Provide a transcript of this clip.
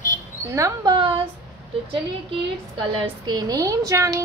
Numbers. तो चलिए kids, colours के नेम जानेंगे।